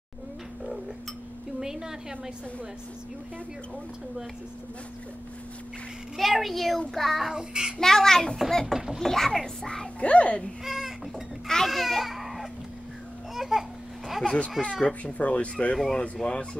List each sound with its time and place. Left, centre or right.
1.6 s a woman's voice: centre
6.1 s a woman's voice: centre
7.3 s child singing: centre
7.8 s a child's voice: centre
8.7 s child singing: centre
9.0 s a child's voice: centre
9.9 s speech: left
10.6 s speech: centre
11.4 s a child's voice: centre
13.3 s babbling: centre
14.2 s a child's voice: centre
16.2 s a child's voice: centre